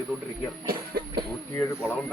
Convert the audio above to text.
ചെയ്തുകൊണ്ടിരിക്കുകയാണ്. 107 കുളമുണ്ട്.